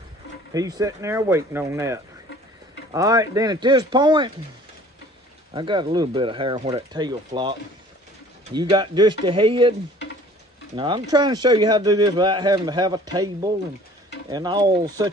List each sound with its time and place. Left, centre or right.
0.5 s speech: centre
5.5 s speech: centre
8.5 s speech: centre
10.8 s speech: centre